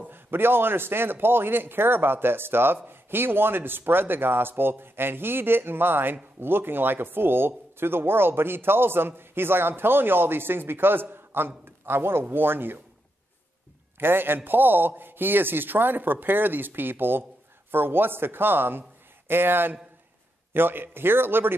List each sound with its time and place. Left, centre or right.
0.1 s speech: right
13.9 s speech: right